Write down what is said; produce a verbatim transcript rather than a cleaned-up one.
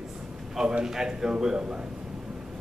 Of an ethical way of life.